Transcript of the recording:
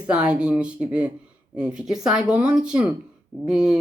Sahibiymiş gibi. Fikir sahibi olman için bir